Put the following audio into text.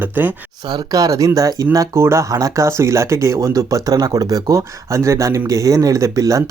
ಸರ್ಕಾರದಿಂದ ಇನ್ನೂ ಕೂಡ ಹಣಕಾಸು ಇಲಾಖೆಗೆ ಒಂದು ಪತ್ರನ ಕೊಡಬೇಕು. ಅಂದರೆ ನಾನು ನಿಮಗೆ ಏನು ಹೇಳಿದೆ ಬಿಲ್ ಅಂತ.